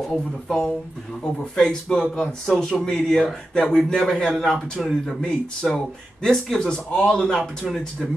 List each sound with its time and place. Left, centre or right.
0.1 s speech: centre